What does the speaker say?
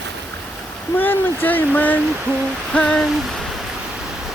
เหมือนใจมันผูกพัน